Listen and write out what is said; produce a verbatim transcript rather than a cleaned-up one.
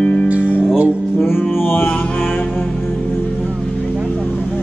Open wide.